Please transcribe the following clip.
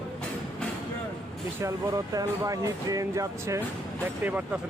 বিশাল বড় তেলবাহী ট্রেন যাচ্ছে, দেখতেই পারতেছেন।